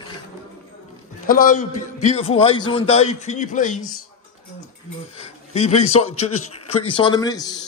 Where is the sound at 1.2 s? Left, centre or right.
Left.